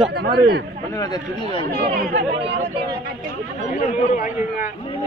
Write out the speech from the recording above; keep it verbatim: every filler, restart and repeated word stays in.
மாதிரி.